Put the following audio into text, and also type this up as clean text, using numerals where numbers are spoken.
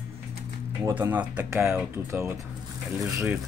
Вот она такая вот тут вот лежит.